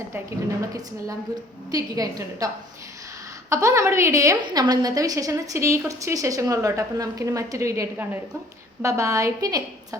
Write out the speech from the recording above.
സെറ്റാക്കിയിട്ടുണ്ട്. നമ്മളെ കിച്ചണെല്ലാം വൃത്തിയാക്കി കഴിഞ്ഞിട്ടുണ്ട് കേട്ടോ. അപ്പോൾ നമ്മുടെ വീഡിയോയും നമ്മൾ ഇന്നത്തെ വിശേഷം ഇച്ചിരി കുറച്ച് വിശേഷങ്ങളുള്ളൂ കേട്ടോ. അപ്പോൾ നമുക്കിനി മറ്റൊരു വീഡിയോ ആയിട്ട് കാണുമായിരിക്കും. ബൈ. പിന്നെ.